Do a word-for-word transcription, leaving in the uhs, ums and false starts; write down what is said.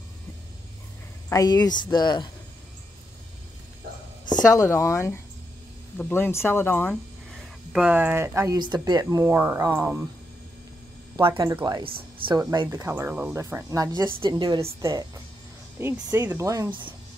I used the Celadon, the Bloom Celadon, but I used a bit more um, black underglaze, so it made the color a little different. And I just didn't do it as thick. But you can see the blooms.